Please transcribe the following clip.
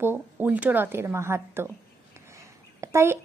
উল্টো রথের মাহাত্ম্য। তাই।